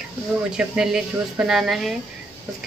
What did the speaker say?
वो मुझे अपने लिए जूस बनाना है। उसके।